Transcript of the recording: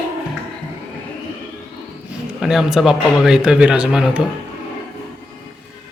आणि आमचा बाप्पा बघा इथं विराजमान होतो.